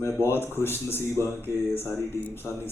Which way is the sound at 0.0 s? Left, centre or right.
Left.